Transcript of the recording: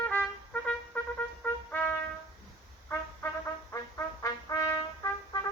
(no speech)